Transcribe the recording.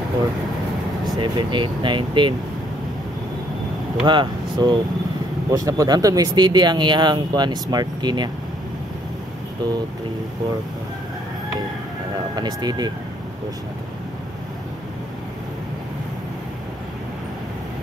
4, 7, 8, 9, 10. Duha. So push na pod hantod mo steady ang iyahang kuan smart key niya. 2, 3, 4, 5. Okay, para kani steady. Push na to.